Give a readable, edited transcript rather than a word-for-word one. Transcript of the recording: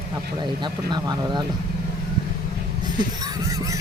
అప్పుడు అయినప్పుడు నా మనవరాలు.